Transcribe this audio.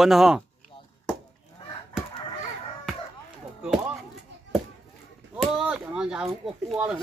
Ntag.